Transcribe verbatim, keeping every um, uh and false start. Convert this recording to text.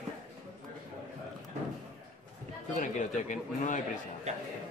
Tú tranquilo, tío, que no hay prisa.